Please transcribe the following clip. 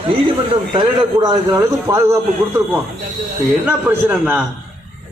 நீதிமன்றம் தலையிடக்கூடாதுங்கிற அளவுக்கு பாதுகாப்பு கொடுத்துருக்கோம். என்ன பிரச்சனைன்னா,